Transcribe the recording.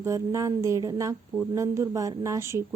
Nanded, Nagpur, Nandurbar, Nashik.